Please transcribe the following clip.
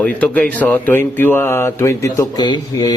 Ito guys, oh, 21, 22K.